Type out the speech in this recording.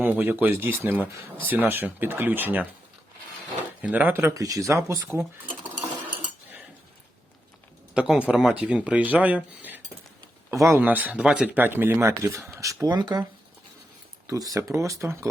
Якої здійснюємо всі наші підключення генератора, ключі запуску. В такому форматі він приїжджає. Вал у нас 25 мм шпонка. Тут все просто.